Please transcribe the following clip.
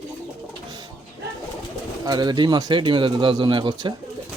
আর এদের ডিম আছে, ডিমে যাতে দেওয়ার জন্য এক হচ্ছে।